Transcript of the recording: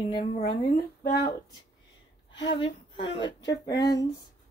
And running about, having fun with your friends.